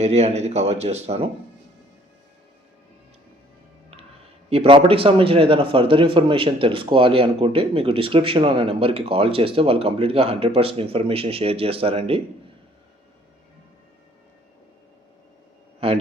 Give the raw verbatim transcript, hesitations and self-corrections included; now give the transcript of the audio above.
Area అనేది cover చేస్తాను. ఈ ప్రాపర్టీకి సంబంధించిన ఏదైనా ఫర్దర్ ఇన్ఫర్మేషన్ తెలుసుకోవాలి అనుకుంటే మీకు డిస్క్రిప్షన్లో ఉన్న నెంబర్కి కాల్ చేస్తే వాళ్ళు కంప్లీట్గా hundred percent information share చేస్తారండి. అండ్.